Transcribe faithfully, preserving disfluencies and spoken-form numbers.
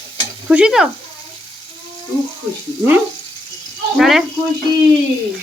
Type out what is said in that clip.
খুশি তো? খুব খুশি। হুম, তাহলে খুশি।